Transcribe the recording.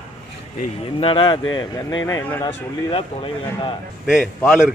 ஏய் என்னடா அது வெண்ணெய்னா என்னடா சொல்லிதான் தொலைங்களாடா. டேய் பால்.